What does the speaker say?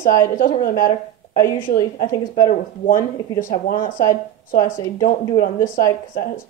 Side, it doesn't really matter. I think it's better with one if you just have one on that side. So I say don't do it on this side because that has